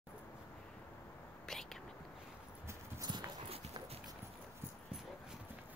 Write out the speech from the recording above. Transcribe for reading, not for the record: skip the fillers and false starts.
Play, come in.